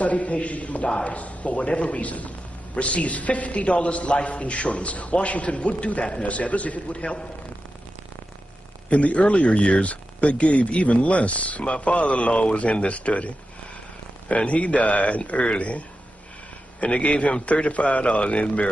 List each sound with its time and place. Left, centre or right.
0.0 s a man's voice: left
8.9 s a man's voice: left
14.3 s a man's voice: left
16.8 s a man's voice: left